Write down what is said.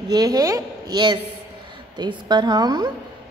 ये है यस, तो इस पर हम।